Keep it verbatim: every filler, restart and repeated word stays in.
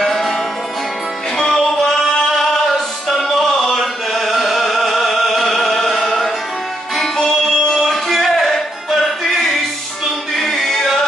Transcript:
Me roubaste a morte, porque partiste um dia.